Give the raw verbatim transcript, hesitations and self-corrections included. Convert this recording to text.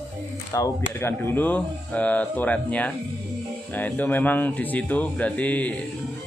Tahu biarkan dulu e, turetnya. Nah, itu memang di situ berarti.